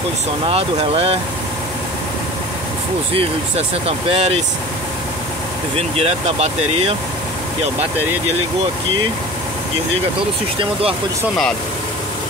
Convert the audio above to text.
Condicionado, relé, fusível de 60 amperes, vindo direto da bateria. Aqui, ó, bateria desligou aqui, desliga todo o sistema do ar-condicionado.